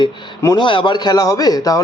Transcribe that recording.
মনে হয় আবার খেলা হবে তাহলে।